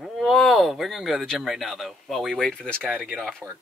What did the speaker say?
Whoa, we're going to go to the gym right now though, while we wait for this guy to get off work.